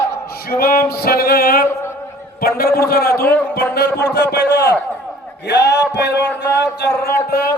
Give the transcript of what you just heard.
शुभम सलगर, पंढरपूरचा नातू, पंढरपूरचा पैलवान. या पैलवांना कर्नाटक.